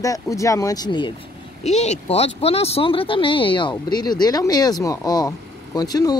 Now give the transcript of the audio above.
O diamante negro. E pode pôr na sombra também aí, ó. O brilho dele é o mesmo, ó. Continua.